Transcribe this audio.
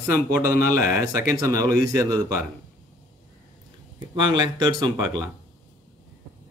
Some போட்டதுனால second sum எவ்வளோ ஈஸியாக இருந்தது பாருங்கள். வாங்களேன், தேர்ட் சம் பார்க்கலாம்.